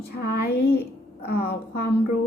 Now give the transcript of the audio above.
ใช้ ความรู้